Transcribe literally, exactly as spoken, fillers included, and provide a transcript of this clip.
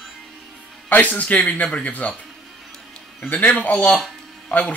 ISIS Gaming never gives up. In the name of Allah, I will.